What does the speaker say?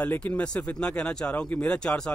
लेकिन मैं सिर्फ इतना कहना चाह रहा हूं कि मेरा 4 साल।